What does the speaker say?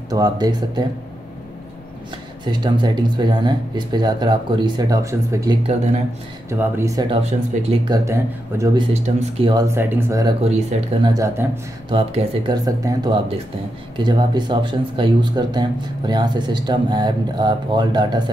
तो आप देख सकते हैं सिस्टम सेटिंग्स पे जाना है, इस पे जाकर आपको रीसेट ऑप्शंस पे क्लिक कर देना है। जब आप रीसेट ऑप्शंस पे क्लिक करते हैं और जो भी सिस्टम्स की ऑल सेटिंग्स वगैरह को रीसेट करना चाहते हैं तो आप कैसे कर सकते हैं, तो आप देखते हैं कि जब आप इस ऑप्शंस का यूज़ करते हैं और यहाँ से सिस्टम एंड आप ऑल डाटा।